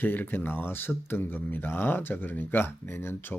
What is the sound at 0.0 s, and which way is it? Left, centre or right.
Speech, left.